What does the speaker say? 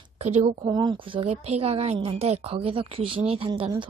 그리고 공원 구석에 폐가가 있는데 거기서 귀신이 산다는.